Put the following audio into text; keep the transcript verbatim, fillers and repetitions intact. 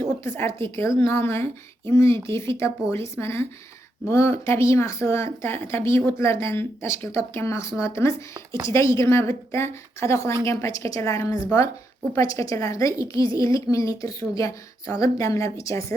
O'ttiz artikl, nomi Immunity Fitopolis. Mana bu tabiiy mahsulot, tabiiy o'tlardan tashkil topgan mahsulotimiz. Ichida yigirma bitta qadoqlangan pachkachalarimiz bor. Bu pachkachalarni ikki yuz ellik millilitr suvga solib damlab ichasiz.